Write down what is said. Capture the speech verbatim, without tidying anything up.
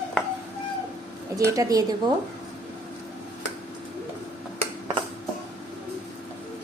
এই যে এটা দিয়ে দেব।